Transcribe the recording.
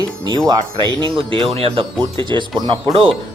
నీవు ఆ ట్రైనింగ్ దేవుని యొద్ద పూర్తి చేసుకున్నప్పుడు.